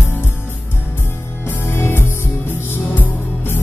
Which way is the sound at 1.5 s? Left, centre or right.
Left.